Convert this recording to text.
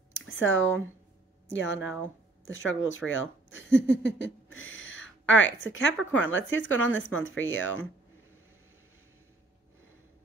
So, y'all know the struggle is real. All right, so Capricorn, let's see what's going on this month for you.